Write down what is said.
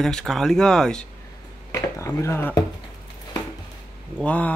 Banyak sekali guys. Kita ambil lah. Wow.